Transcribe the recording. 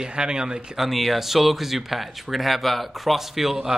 Having on the solo kazoo patch, we're gonna have a crossfield.